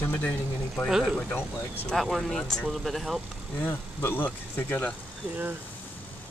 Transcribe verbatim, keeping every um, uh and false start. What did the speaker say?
Intimidating anybody that Ooh, I don't like. So that one needs a little bit of help. Yeah, but look, they got a... Yeah.